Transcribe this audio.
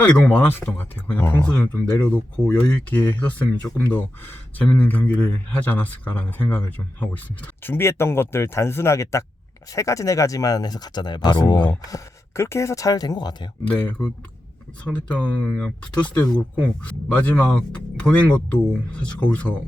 생각이 너무 많았었던 것 같아요. 그냥 평소 좀 내려놓고 여유 있게 했었으면 조금 더 재밌는 경기를 하지 않았을까라는 생각을 좀 하고 있습니다. 준비했던 것들 단순하게 딱 세 가지 네 가지만 해서 갔잖아요. 바로. 맞습니다. 그렇게 해서 잘 된 것 같아요. 네, 그 상대편이랑 붙었을 때도 그렇고 마지막 보낸 것도 사실 거기서.